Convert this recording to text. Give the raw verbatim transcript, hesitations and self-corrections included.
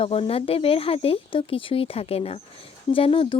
জগন্নাথ দেবের হাতে তো কিছুই থাকে না, যেন।